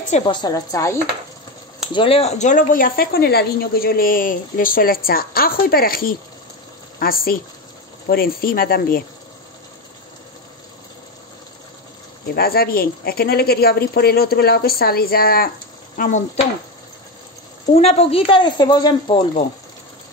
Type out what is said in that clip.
Pues se lo echáis. Yo lo voy a hacer con el aliño que yo le suelo echar. Ajo y perejil. Así, por encima también. Que vaya bien. Es que no le quería abrir por el otro lado que sale ya a montón. Una poquita de cebolla en polvo.